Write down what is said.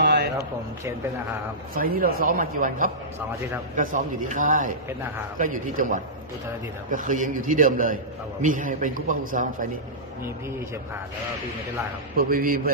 ครับผมเชนเพชรนาคาครับ ไฟต์นี้เราซ้อมมากี่วันครับ 2 อาทิตย์ครับ ก็ซ้อมอยู่ที่ค่าย เพชรนาคา ก็อยู่ที่จังหวัด อุตรดิตถ์ครับ ก็คือยังอยู่ที่เดิมเลย ครับผม มีใครเป็นคู่ปล้ำคู่ซ้อมไฟต์นี้ มีพี่เฉียบขาดแล้วก็พี่เมเทลาครับ พวกพี่ๆเพื่อน